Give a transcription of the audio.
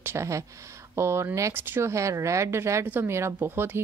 अच्छा है। और नेक्स्ट जो है रेड, रेड तो मेरा बहुत ही